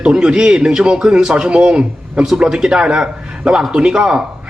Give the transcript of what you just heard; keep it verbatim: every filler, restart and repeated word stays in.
ตุ๋นอยู่ที่ หนึ่งชั่วโมงครึ่งถึงสองชั่วโมงน้ำซุปเราถึงจะได้นะ ระหว่างตุ๋นนี้ก็